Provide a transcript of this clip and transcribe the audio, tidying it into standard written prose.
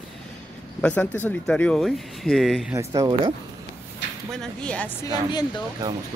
Bastante solitario hoy, a esta hora. Buenos días, sigan viendo. Acá vamos.